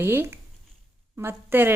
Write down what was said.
ಮತ್ತೆ.